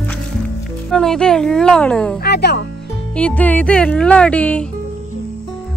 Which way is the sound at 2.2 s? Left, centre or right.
Left.